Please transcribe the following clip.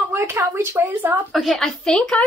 Work out which way is up. Okay, I think I